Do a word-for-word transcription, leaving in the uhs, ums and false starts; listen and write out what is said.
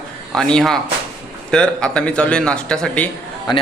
आणि हां, तर आता मी चाललो आहे नाश्त्यासाठी आणि.